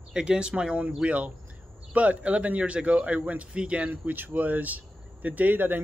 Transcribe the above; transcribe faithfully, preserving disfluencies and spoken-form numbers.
against my own will. But eleven years ago, I went vegan, which was the day that I